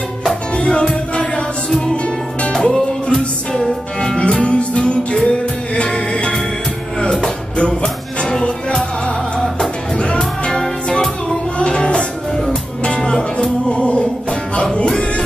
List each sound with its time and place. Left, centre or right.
0.6 s music: left
2.5 s music: left
3.6 s music: centre
4.2 s music: left
9.9 s music: left
10.5 s music: centre
11.5 s music: left
13.7 s music: left